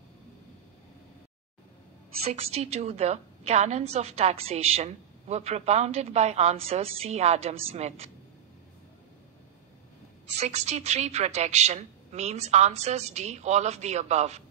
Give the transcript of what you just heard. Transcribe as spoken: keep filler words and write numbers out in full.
sixty-two The Canons of Taxation were propounded by answers C. Adam Smith. sixty-three Protection means answers D. All of the above.